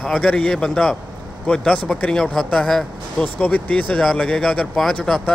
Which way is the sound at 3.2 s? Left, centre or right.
Centre.